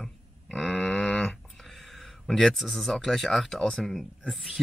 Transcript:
Und jetzt ist es auch gleich 8. Außerdem ist hier